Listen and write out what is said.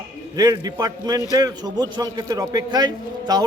Rail ডিপার্টমেন্টের সবুজ সংকেতের অপেক্ষায়। তাহলে।